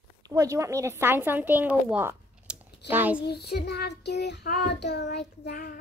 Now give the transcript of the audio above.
What, do you want me to sign something or what? Guys. You shouldn't have to do it harder like that.